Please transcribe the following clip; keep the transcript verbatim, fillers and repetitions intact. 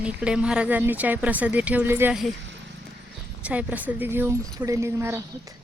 इकडे महाराजांनी चाय प्रसादी ठेवलेली आहे. चाय प्रसादी घेऊन पुढे निघणार आहोत.